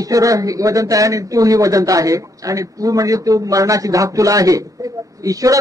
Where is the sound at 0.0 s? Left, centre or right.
Right.